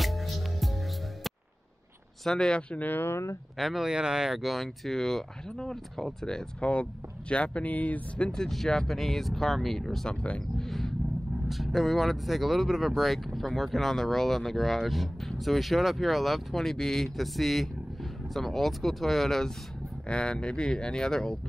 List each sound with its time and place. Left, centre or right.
0.0 s music: centre
2.2 s speech: centre
2.7 s speech: left
3.0 s speech: left
3.5 s speech: centre
3.9 s speech: centre
6.6 s speech: left
8.3 s speech: centre
10.0 s speech: left
10.6 s speech: centre
20.1 s speech: centre